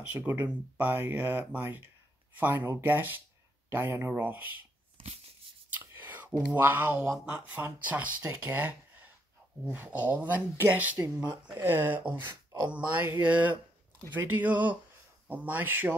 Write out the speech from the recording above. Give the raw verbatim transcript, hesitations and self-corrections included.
That's a good one by uh, my final guest, Diana Ross. Wow, aren't that fantastic, eh? All them guests in my, uh, on, on my uh, video, on my show.